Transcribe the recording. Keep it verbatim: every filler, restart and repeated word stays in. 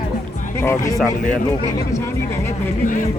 ก็พี่สันเรือลูก เมื่อเช้านี้บอกว่าฝนไม่มี